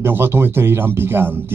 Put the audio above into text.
Abbiamo fatto mettere i rampicanti.